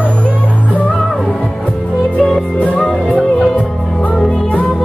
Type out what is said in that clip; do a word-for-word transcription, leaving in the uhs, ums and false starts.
It gets dark, it gets lonely on the other.